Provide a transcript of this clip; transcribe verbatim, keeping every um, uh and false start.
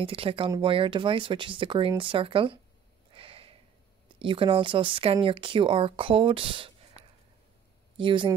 Need to click on wire device, which is the green circle. You can also scan your Q R code using